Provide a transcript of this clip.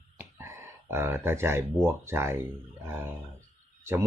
ถ้าใช้บวกใช้ ฉม